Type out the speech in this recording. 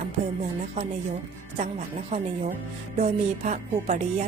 ำเภอเมืองนครนายก จังหวัดนครนายก โดยมีพระครูปริยั